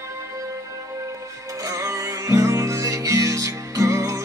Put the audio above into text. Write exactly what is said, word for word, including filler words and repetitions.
I remember years ago.